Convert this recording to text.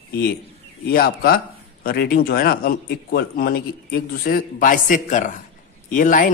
ये आपका रीडिंग जो है ना हम इक्वल माने कि एक दूसरे बाइसेक्ट कर रहा है ये लाइन।